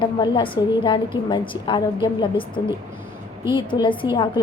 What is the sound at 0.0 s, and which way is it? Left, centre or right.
A woman's voice, centre.